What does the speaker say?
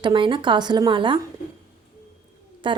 ఇష్టమైన కాసుల మాల.